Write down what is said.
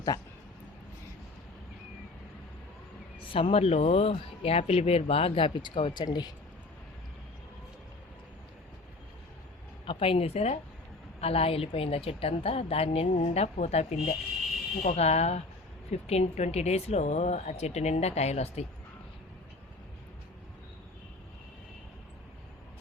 సమ్మర్లో Apple bear బాగా కాపించుకోవచ్చండి. ఆ పైన చూసారా, అలా వెళ్ళిపోయింది ఆ చెట్టు అంతా, దాని నిండా పూత పిందె. ఇంకొక 15-20 డేస్లో ఆ చెట్టు నిండా కాయలు వస్తాయి.